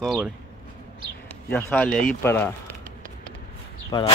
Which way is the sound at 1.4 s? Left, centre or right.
Centre.